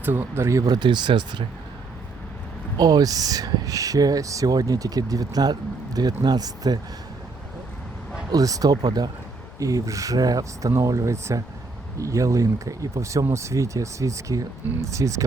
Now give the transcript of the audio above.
Дорогі брати і сестри, ось ще сьогодні тільки 19 листопада і вже встановлюється ялинка. І по всьому світі світська.